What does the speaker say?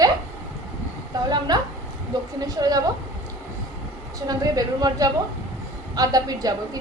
তাহলে আমরা দক্ষিণেশ্বরে যাব, সেখান থেকে বেলুড় মঠ যাবো, আদ্যাপীঠ যাবো।